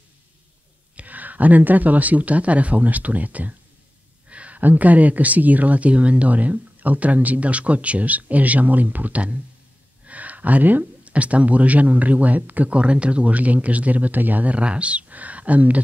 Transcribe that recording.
Han entrat a la ciutat ara fa una estoneta. Encara que sigui relativament d'hora, el trànsit dels cotxes és ja molt important. Ara estan vorejant un riuet que corre entre dues llenques d'herba tallada ras amb.